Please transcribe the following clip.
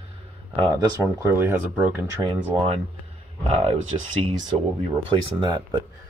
This one clearly has a broken transline. It was just seized, so we'll be replacing that. But